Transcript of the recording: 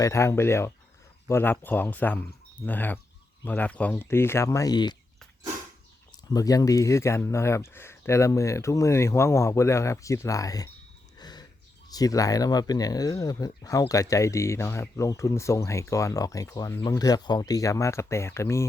ลายทางไปแล้ว บ่รับของซ้ำนะครับบ่รับของตีกลับมาอีก บักอย่างดีคือกันนะครับ แต่ละมื้อทุกมื้อนี่หัวงอกเบิดแล้วครับ คิดหลาย คิดหลายเนาะว่าเป็นหยังเฮาก็ใจดีเนาะครับ ลงทุนส่งให้ก่อนออกให้ก่อนบางเทื่อของตีกลับมาก็แตกก็มี